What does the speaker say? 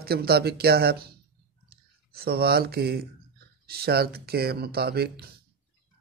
के मुताबिक क्या है? सवाल की शर्त के मुताबिक।